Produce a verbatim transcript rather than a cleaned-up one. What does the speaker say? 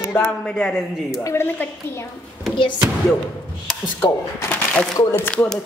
ചൂടാവാൻ വേണ്ടി ആരെങ്കിലും ചെയ്യുക. ഇവിടുന്ന് കട്ട് ചെയ്യണം. Yes. Yo, let's go. Let's go, let's go.